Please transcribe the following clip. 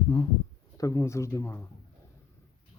Ну, так вона завжди мала.